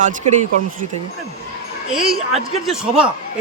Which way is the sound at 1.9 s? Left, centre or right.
Centre.